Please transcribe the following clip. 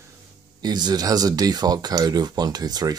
is it has a default code of 123.